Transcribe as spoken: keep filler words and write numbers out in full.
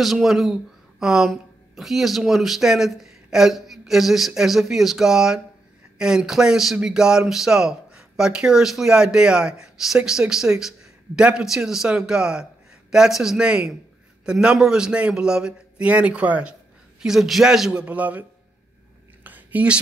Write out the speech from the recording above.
Is the one who um, he is the one who standeth as, as, as if he is God and claims to be God himself. Vicarius Filii Dei, six six six, deputy of the Son of God. That's his name. The number of his name, beloved, the Antichrist. He's a Jesuit, beloved. He used to